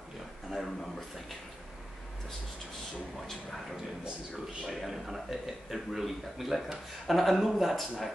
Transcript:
And I remember thinking, this is just so much better than what we were playing, and it really hit me like that. And I know that's not.